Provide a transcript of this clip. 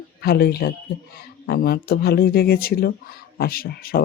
ভালোই লাগবে। আমার তো ভালোই লেগেছিলো। আর সবাই।